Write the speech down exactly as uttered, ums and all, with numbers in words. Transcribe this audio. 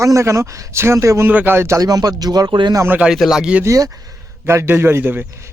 না কেন, সেখান থেকে বন্ধুরা গাড়ি জালি বাম্পার জোগাড় করে এনে আমরা গাড়িতে লাগিয়ে দিয়ে গাড়ি ডেলিভারি দেবে।